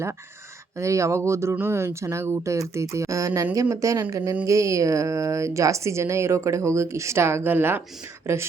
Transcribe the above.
ಅಂದರೆ ಯಾವಾಗ ಹೋದ್ರೂ ಚೆನ್ನಾಗಿ ಊಟ ಇರ್ತೈತೆ. ನನಗೆ ಮತ್ತು ನನ್ನ ಗಂಡನಿಗೆ ಜಾಸ್ತಿ ಜನ ಇರೋ ಕಡೆ ಹೋಗೋಕ್ಕೆ ಇಷ್ಟ ಆಗಲ್ಲ. ರಶ್.